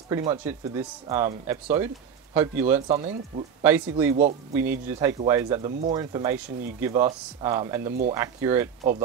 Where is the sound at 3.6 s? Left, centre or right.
Centre.